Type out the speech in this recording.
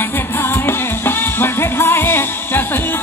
เพชรให้ แหวนเพชรให้จะซื้อ